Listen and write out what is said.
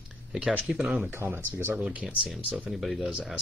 Hey, Cash, keep an eye on the comments because I really can't see them. So if anybody does ask